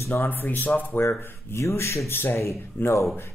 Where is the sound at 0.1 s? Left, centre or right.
Left.